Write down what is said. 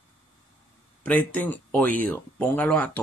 Presten oído, póngalo a todos.